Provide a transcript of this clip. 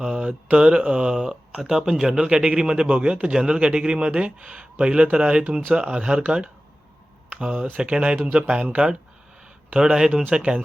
तर आता आपण जनरल कॅटेगरीमध्ये बघूया. तर जनरल कॅटेगरीमध्ये पहिलं तर आहे तुमचं आधार कार्ड, सेकंड आहे तुमचं pan card, third आहे तुमचं.